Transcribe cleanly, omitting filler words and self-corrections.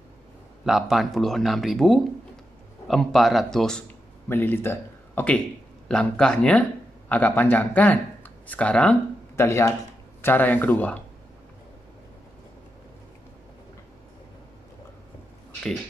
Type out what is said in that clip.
86,400 ml. Okey, langkahnya agak panjang kan? Sekarang kita lihat cara yang kedua. Okey.